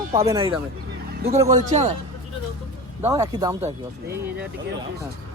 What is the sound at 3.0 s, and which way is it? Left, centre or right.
Speech, centre.